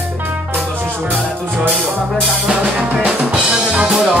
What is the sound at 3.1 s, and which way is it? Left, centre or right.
Drum kit, right.